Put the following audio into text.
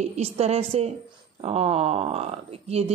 इस तरह से ये।